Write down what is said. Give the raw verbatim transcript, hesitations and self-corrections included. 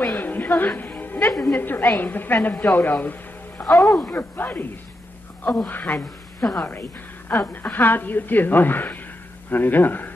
Queen. This is Mister Ames, a friend of Dodo's. Oh. We're buddies. Oh, I'm sorry. Um, how do you do? Oh, how do you do?